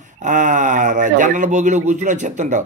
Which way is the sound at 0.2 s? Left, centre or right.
Right.